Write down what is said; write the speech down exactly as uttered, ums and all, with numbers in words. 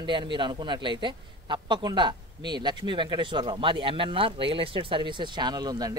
అని మీరు అనుకున్నట్లయితే తప్పకుండా మీ లక్ష్మీ వెంకటేశ్వరరావు, మాది M N R real estate services channel ఉందండి.